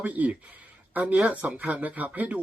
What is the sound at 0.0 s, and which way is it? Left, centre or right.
Speech, right.